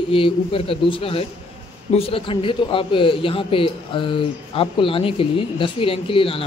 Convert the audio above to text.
ये ऊपर का दूसरा है, दूसरा खंड है। तो आप यहाँ पे आपको लाने के लिए 10वीं रैंक के लिए लाना।